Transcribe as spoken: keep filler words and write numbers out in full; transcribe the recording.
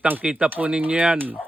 Kitang-kita po ninyo yan.